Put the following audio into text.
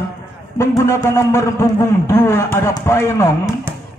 Menggunakan nomor punggung 2 ada Paenong.